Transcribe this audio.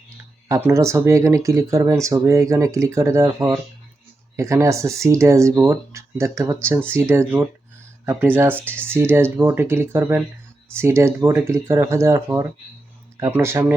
আপনারা ছবি আইকনে ক্লিক করবেন। ছবি আইকনে ক্লিক করে দেওয়ার পর এখানে আছে সি ড্যাশবোর্ড, দেখতে পাচ্ছেন সি ড্যাশবোর্ড। আপনি জাস্ট সি ড্যাশবোর্ডে ক্লিক করবেন। সি ড্যাশবোর্ডে ক্লিক করে দেওয়ার পর আপনার সামনে।